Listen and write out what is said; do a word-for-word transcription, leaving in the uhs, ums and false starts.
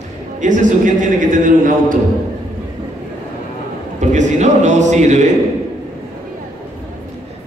Y ese Suquén tiene que tener un auto, porque si no, no sirve.